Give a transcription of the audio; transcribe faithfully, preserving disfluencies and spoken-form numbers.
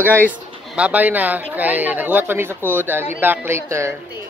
Guys, bye-bye na. Kay naghuwat pa mi sa food. I'll be back later.